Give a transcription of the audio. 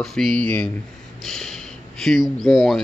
Murphy, and he won.